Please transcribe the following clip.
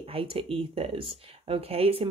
Outer ethers. Okay, it's